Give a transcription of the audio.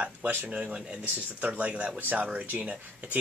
Western New England, and this is the third leg of that with Salve Regina, a team.